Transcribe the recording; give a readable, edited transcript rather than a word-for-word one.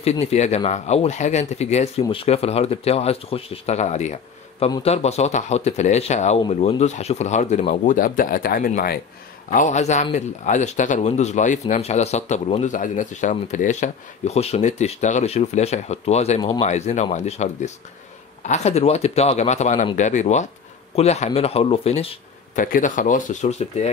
يفيدني في إيه يا جماعة؟ أول حاجة، انت في جهاز فيه مشكلة في ال hard بتاعه عايز تخش تشتغل عليها، فبمنتهى البساطة هحط فلاشه أو من ال Windows، هشوف ال hard اللي موجود ابدا اتعامل معاه. أو عايز اشتغل Windows Live، ان أنا مش عايز اسطب ال Windows، عايز الناس تشتغل من فلاشه، يخشوا النت يشتغلوا، يشيلوا فلاشه يحطوها زي ما هم عايزين لو ما عنديش hard disk. اخد الوقت بتاعه يا جماعة، طبعا أنا مجري الوقت، كل اللي هعمله هقول له finish، فكده خلاص ال source بتاعي.